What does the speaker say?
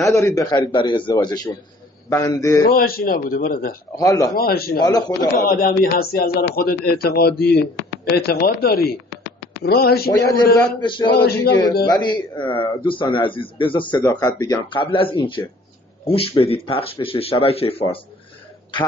ندارید بخرید برای ازدواجشون. بنده راهش این نبوده برادر. حالا خدا که آدمی هستی از نظر خودت اعتقاد داری، راهش باید عبرت بشه حالا دیگه. ولی دوستان عزیز، بذار صداقت بگم، قبل از اینکه گوش بدید پخش بشه شبکه فارس.